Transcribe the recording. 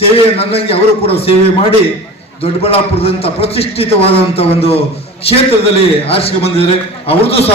ಸೇವೆ ನನ್ನಂಗೆ ಅವರು ಕೂಡ ಸೇವೆ ಮಾಡಿ ದೊಡ್ಡಬಳ್ಳಾಪುರದಂಥ ಪ್ರತಿಷ್ಠಿತವಾದಂಥ ಒಂದು ಕ್ಷೇತ್ರದಲ್ಲಿ ಆರಿಸಿಕೊಂಡು ಬಂದಿದ್ದಾರೆ. ಅವ್ರದ್ದು ಸಹ.